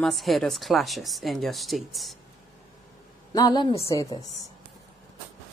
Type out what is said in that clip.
Herders clashes in your states. Now let me say this.